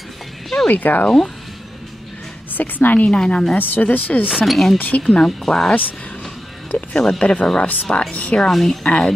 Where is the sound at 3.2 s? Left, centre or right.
Centre.